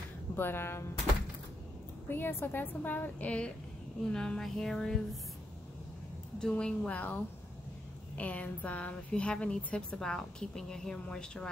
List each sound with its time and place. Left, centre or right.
0.4 s a woman's voice: left
2.0 s a woman's voice: left
4.1 s a sound: centre
6.4 s a woman's voice: centre
8.2 s a woman's voice: centre